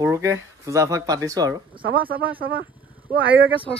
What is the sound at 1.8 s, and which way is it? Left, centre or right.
Speech, right.